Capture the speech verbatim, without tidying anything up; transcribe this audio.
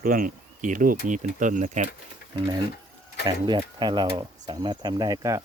ร่วงกี่ลูกนี้เป็นต้นนะครับ ดังนั้นทางเลือกถ้าเราสามารถทำได้ก็